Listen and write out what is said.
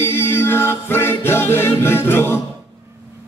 Fredda del metro.